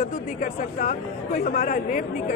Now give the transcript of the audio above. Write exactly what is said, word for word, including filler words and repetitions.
नहीं कर सकता, कोई हमारा रेप नहीं कर।